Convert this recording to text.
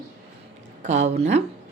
కావున.